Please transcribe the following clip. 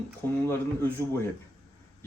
Konuların özü bu hep.